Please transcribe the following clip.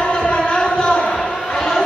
Panauto.